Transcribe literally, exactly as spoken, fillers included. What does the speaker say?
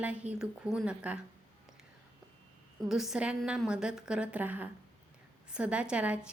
दुखवू नका. दुसऱ्यांना मदत करत राहा. सदाचाराची.